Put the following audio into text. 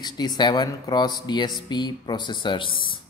67 cross DSP processors.